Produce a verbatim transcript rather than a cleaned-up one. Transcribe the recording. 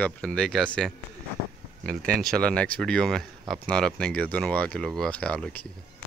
परिंदे कैसे हैं। मिलते हैं इंशाल्लाह नेक्स्ट वीडियो में। अपना और अपने गिरदो नवाह के लोगों का ख्याल रखिएगा।